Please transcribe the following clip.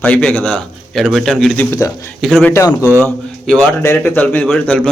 పైపే కదా, ఇక్కడ పెట్టాను, ఇటు తిప్పుతా. ఇక్కడ పెట్టామనుకో ఈ వాటర్ డైరెక్ట్గా తలుపు మీద పడి తలుపు.